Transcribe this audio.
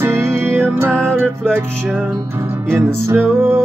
See my reflection in the snow.